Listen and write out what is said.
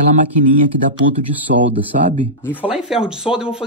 Aquela maquininha que dá ponto de solda, sabe? Em falar em ferro de solda, eu vou fazer